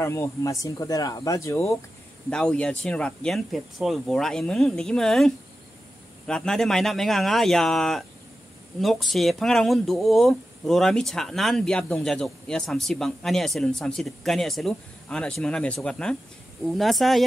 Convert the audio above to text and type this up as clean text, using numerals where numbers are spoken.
Mo machine-kode ra·bajok. Da·o iachin ratgen petrol boraeming, nigiming. Ratnade maina am·enga anga ia nok sepangrangon do·o rorami cha·nan biap dongjajok. Ia samsi bang·ani a·selon, samsi dikani a·selo anga na·simangna mesokatna. Unasa ia.